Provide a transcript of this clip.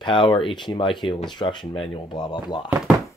Power, HDMI cable, instruction manual, blah, blah, blah.